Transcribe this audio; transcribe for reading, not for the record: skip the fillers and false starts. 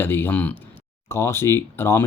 அதிகம். காசி.